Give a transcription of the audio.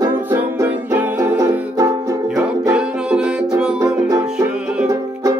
Som en gök. Jag bjuder dig två rum och kök.